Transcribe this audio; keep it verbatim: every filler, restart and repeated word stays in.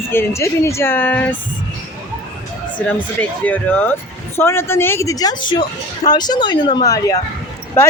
Gelince bineceğiz. Sıramızı bekliyoruz. Sonra da neye gideceğiz? Şu tavşan oyununa mı Arya? Ben